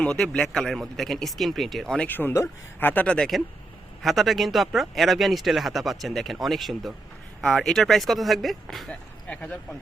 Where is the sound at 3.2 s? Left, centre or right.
Centre.